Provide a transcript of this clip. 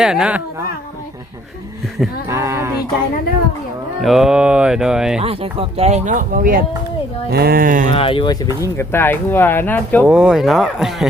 นะ ดีใจนะเด้อเวียด โดยโดย ใช้ขอบใจเนาะบ่าวเวียด โดย ว่าอยู่ว่าสิไปยิงกระต่ายคือว่าน่าจบ โอ้ยเนาะ.